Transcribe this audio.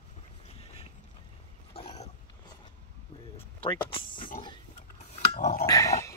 With brakes.